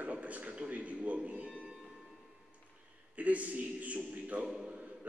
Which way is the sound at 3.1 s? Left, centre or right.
Right.